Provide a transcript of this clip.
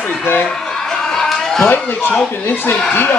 Everything. Blatantly choking Insane D.